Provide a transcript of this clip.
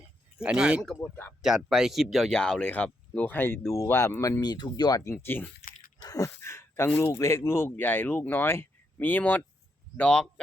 อันนี้ มันก็บ่จับ จัดไปคลิปยาวๆเลยครับดูให้ดูว่ามันมีทุกยอดจริง ๆ ทั้งลูกเล็กลูกใหญ่ลูกน้อย มีหมดดอก